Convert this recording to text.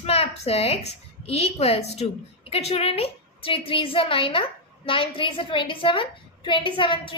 Maps x equals to, ఇక్కడ చూడండి, 3 3 9, 9 3 27, 27 3.